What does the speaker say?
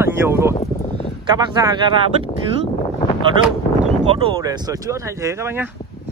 Là nhiều rồi. Các bác ra gara bất cứ ở đâu cũng có đồ để sửa chữa thay thế các bác nhá.